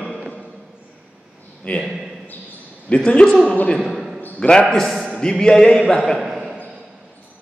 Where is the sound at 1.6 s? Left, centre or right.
Centre.